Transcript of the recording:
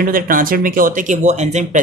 होता है। ट्रांसिएंट में क्या होता है कि वो एंजाइम।